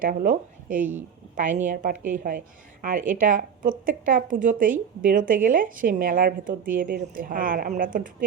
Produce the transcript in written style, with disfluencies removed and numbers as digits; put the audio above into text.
এটা হলো এই পাইওনিয়ার পার্কেই হয়। আর এটা প্রত্যেকটা পুজোতেই বেরোতে গেলে সেই মেলার ভেতর দিয়ে বেরোতে হয়। আর আমরা তো ঢুকে।